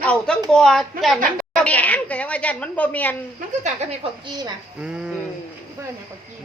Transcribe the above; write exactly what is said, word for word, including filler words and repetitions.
เอาทั้งบ่ย่านมันบ่แม่นก็ยังว่าย่านมันบ่แม่น มันคือการกับเห็ดของกี้นะ อืม เพื่อนเห็ดของกี้